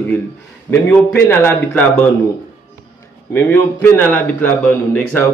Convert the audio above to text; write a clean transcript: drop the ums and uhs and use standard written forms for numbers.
l. Menm yon penal abit la ban nou. Menm yon penal abit la ban nou. Nèg sa yo.